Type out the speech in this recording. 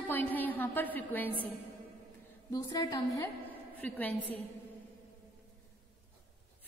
Point है यहाँ पर फ्रीक्वेंसी। दूसरा टर्म है फ्रीक्वेंसी।